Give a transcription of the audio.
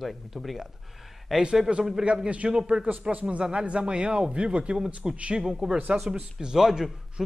Aí, muito obrigado. É isso aí, pessoal. Muito obrigado por quem assistiu. Não perca as próximas análises amanhã ao vivo aqui. Vamos discutir, vamos conversar sobre esse episódio.